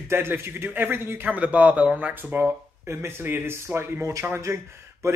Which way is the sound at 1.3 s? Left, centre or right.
Right.